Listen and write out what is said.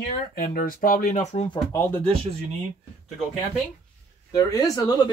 Here, and there's probably enough room for all the dishes you need to go camping. There is a little bit.